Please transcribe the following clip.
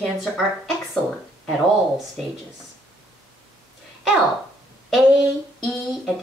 Cancer are excellent at all stages. L, A, E, and